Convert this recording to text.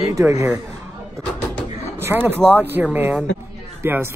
Are you doing here? Trying to vlog here, man. Yeah, I was